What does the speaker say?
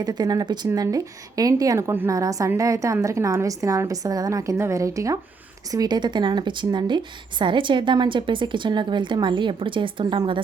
అయితే తినాలనిపించిందండి. ఏంటి అనుకుంటున్నారా? సండే అయితే అందరికీ నాన్ వెజ్ తినాలనిపిస్తుంది కదా, నాకు ఎంతో వెరైటీగా స్వీట్ అయితే తినాలనిపించిందండి. సరే చేద్దామని చెప్పేసి కిచెన్లోకి వెళ్తే మళ్ళీ ఎప్పుడు చేస్తుంటాం కదా.